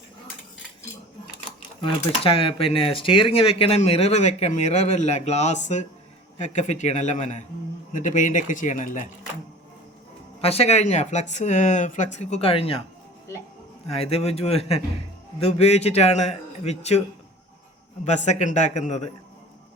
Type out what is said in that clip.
പിന്നെ സ്റ്റിയറിങ് വെക്കണം, മിറർ വെക്കണം, മിററല്ല ഗ്ലാസ് ഒക്കെ ഫിറ്റ് ചെയ്യണമല്ലേ മോനെ? എന്നിട്ട് പെയിന്റൊക്കെ ചെയ്യണമല്ലേ? പശ കഴിഞ്ഞ? ഫ്ലക്സ് ഒക്കെ കഴിഞ്ഞോ? ആ, ഇത് ഉപയോഗിച്ചിട്ടാണ് വിച്ചു ബസ്സൊക്കെ ഉണ്ടാക്കുന്നത്.